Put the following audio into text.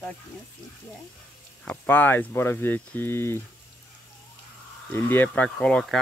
Toquinho assim que é. Rapaz, bora ver aqui. Ele é pra colocar.